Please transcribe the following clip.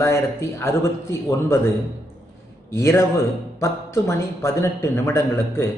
1969 இரவு 10 மணி 18 நிமிடங்களுக்கு.